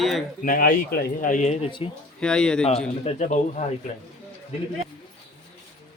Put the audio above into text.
नाही, आई इकडे आहे, आई आहे त्याची. हे आई आहे त्यांची. आणि त्याचा भाऊ हा इकडे आहे. दिलीप.